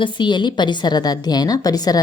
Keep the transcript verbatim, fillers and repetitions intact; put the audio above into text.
ಸಿಯಲ್ಲಿ ಪರಿಸರದ ಅಧ್ಯಯನ, ಪರಿಸರ.